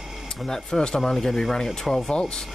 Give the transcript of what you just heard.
And at first I'm only going to be running at 12 volts.